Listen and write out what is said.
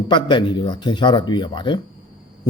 ပတ်သက်နေတယ်တော့ထင်ရှားတာတွေ့ရပါတယ်။